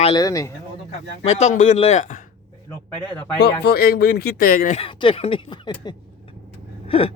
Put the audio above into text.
ายเลยนะนี่ ไม่ต้องบืนเลยอ่ะ หลบไปได้ต่อไป พวกเองบืนขี้แตกเนี่ยเจอกันนี้ไป